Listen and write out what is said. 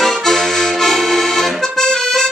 (no speech)